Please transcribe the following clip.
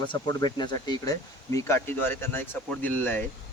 Support भेटण्यासाठी इकडे मी काठीद्वारे त्यांना एक सपोर्ट दिलेला आहे.